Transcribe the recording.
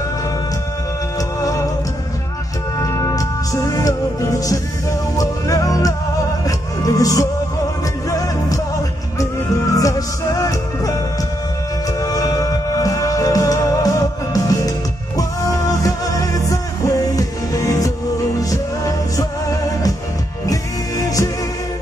只有你值得我流浪。你说过的远方，你不在身旁。我还在回忆里兜着转，你。